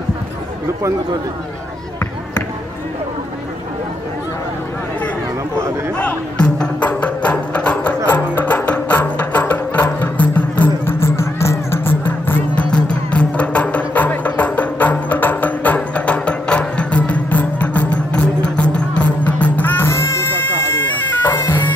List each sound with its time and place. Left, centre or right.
5.9 s music: centre
11.0 s music: left
12.0 s music: left
12.7 s music: centre
19.9 s music: left
20.9 s bagpipes: left